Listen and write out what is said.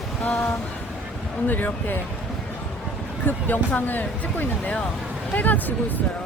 아, 오늘 이렇게 급 영상을 찍고 있는데요. 해가 지고 있어요.